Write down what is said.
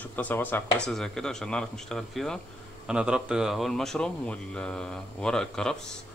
نشوف طاسه واسعة كويسة زي كده عشان نعرف نشتغل فيها. أنا ضربت اهو المشروم وورق الكرفس.